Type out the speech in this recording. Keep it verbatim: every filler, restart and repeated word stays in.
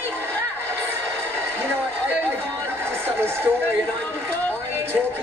You know, I, I, I do have to sell a story, and I'm, I'm talking.